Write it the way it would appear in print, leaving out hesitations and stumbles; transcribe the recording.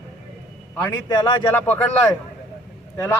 आणि त्याला ज्याला पकडलाय त्याला.